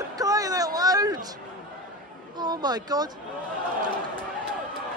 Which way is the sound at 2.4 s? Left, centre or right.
Centre.